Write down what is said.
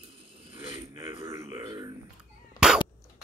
They never learn.